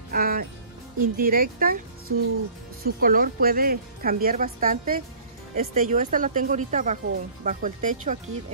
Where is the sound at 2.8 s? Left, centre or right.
Right.